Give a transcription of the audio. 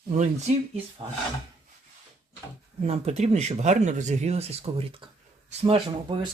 Млинців із фаршем. Нам потрібно, щоб гарно розігрілася сковорідка. Смажимо обов'язково.